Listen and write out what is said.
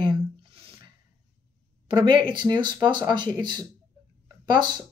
Probeer iets nieuws pas als je iets pas.